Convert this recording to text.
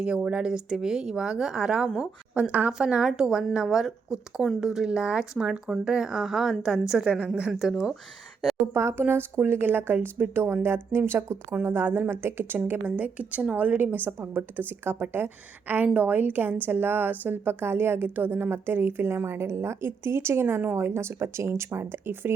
ಓಡಾಡಿರ್ತೀವಿ. ಇವಾಗ ಆರಾಮು ಒಂದು half an hour to 1 hour ಕುತ್ಕೊಂಡು ರಿಲ್ಯಾಕ್ಸ್ ಮಾಡಿಕೊಂಡ್ರೆ ಆಹಾ ಅಂತ ಅನಿಸುತ್ತೆ ನನಗಂತೂ. ಪಾಪುನ ಸ್ಕೂಲಿಗೆಲ್ಲ ಕಳಿಸ್ಬಿಟ್ಟು ಒಂದು 10 ನಿಮಿಷ ಕುತ್ಕೊಂಡು ಅದಾದಮೇಲೆ ಮತ್ತೆ ಕಿಚನ್ಗೆ ಬಂದೆ. ಕಿಚನ್ ಆಲ್ರೆಡಿ ಮೆಸಪ್ ಆಗಿಬಿಟ್ಟಿತ್ತು ಸಿಕ್ಕಾಪಟ್ಟೆ. And oil cans ಎಲ್ಲ ಸ್ವಲ್ಪ ಖಾಲಿ ಆಗಿತ್ತು, ಅದನ್ನು ಮತ್ತೆ ರೀಫಿಲ್ನೇ ಮಾಡಿರಲಿಲ್ಲ. ಇತ್ತೀಚೆಗೆ ನಾನು ಆಯಿಲ್ನ ಸ್ವಲ್ಪ ಚೇಂಜ್ ಮಾಡಿದೆ. ಈ ಫ್ರೀ.